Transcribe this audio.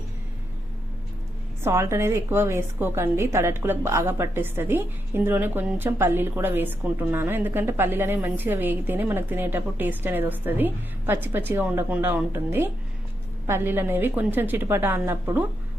Salt అనేది ఎక్కువ వేసుకోకండి, తడటుకులకు బాగా పట్టిస్తుంది. ఇందులోనే కొంచెం పల్లీలు కూడా వేసుకుంటున్నాను, ఎందుకంటే పల్లీలు అనేవి మంచిగా వేగితేనే మనకు తినేటప్పుడు టేస్ట్ అనేది వస్తుంది, పచ్చి పచ్చిగా ఉండకుండా ఉంటుంది. పల్లీలు అనేవి కొంచెం చిటపట అన్నప్పుడు